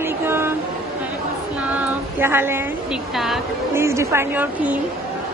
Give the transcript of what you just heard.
क्या हाल है? ठीक ठाक। Please define your theme.